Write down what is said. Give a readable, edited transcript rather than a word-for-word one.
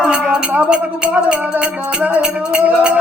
నా బతుకు పాడవాడా నారాయణ.